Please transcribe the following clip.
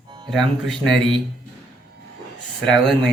Ramakrishna Hari. Shravan.